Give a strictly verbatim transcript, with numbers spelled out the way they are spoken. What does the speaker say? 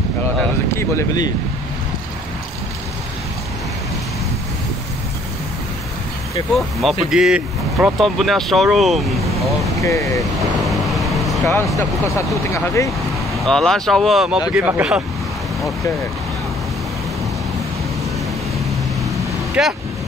Kalau ada rezeki boleh beli. Okay, Fu? Mau pergi Proton punya showroom. Okey. Sekarang sudah pukul satu tengah hari. Uh, lunch hour, mau pergi lunch hour. Makan. Okey. Okay.